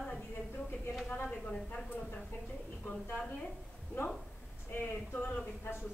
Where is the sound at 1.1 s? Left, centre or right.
Left.